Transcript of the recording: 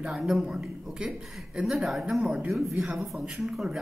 Random module. Okay, in the random module we have a function called.